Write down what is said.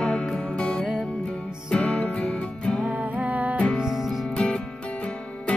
On the remnants of the past.